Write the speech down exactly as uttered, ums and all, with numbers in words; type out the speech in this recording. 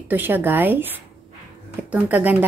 Ito siya guys. Itong kaganda.